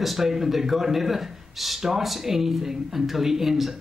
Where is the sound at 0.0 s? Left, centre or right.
Centre.